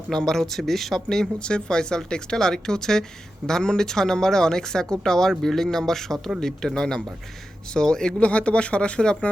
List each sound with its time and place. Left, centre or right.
0.3 s speech: centre
1.4 s speech: left
8.2 s speech: left